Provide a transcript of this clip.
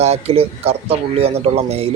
ബാക്കിൽ കറുത്ത പുള്ളി വന്നിട്ടുള്ള മെയിൽ.